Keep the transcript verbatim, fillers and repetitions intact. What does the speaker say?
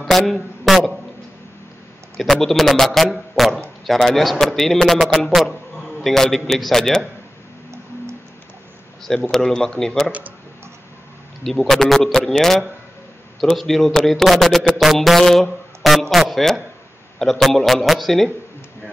Menambahkan port. Kita butuh menambahkan port. Caranya seperti ini menambahkan port. Tinggal diklik saja. Saya buka dulu Magnifier. Dibuka dulu routernya. Terus di router itu ada D P tombol on off ya. Ada tombol on off sini.